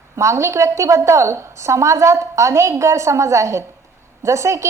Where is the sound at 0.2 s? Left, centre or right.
Right.